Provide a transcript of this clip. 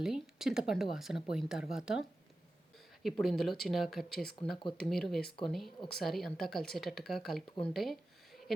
చింతపండు వాసన పోయిన తర్వాత ఇప్పుడు ఇందులో చిన్నగా కట్ చేసుకున్న కొత్తిమీర వేసుకొని ఒకసారి అంతా కలిసేటట్టుగా కలుపుకుంటే.